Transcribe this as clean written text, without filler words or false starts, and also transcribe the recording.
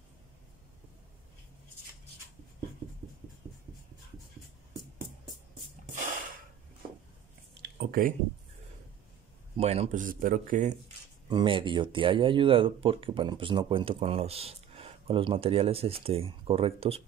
Ok. Bueno, pues espero que medio te haya ayudado porque, bueno, pues no cuento con los materiales correctos.